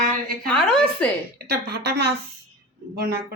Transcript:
আর এখানে আরো আছে। এটা ভাটা মাছ বোনা।